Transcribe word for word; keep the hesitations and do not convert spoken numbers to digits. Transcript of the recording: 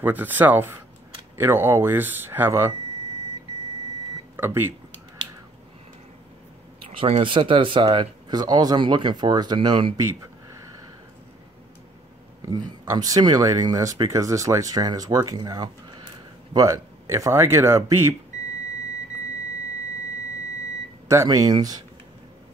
With itself, it'll always have a, a beep. So I'm gonna set that aside because all I'm looking for is the known beep. I'm simulating this because this light strand is working now. But if I get a beep, that means